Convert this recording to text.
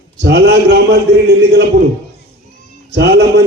చాలా గ్రామాలు తిరిగిన ఎన్నికలప్పుడు చాలా మంది.